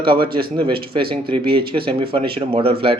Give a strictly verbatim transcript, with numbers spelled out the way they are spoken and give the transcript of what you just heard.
Cover చేసింది west facing three B H K semi furnished model flat.